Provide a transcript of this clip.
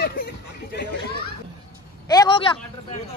एक हो गया।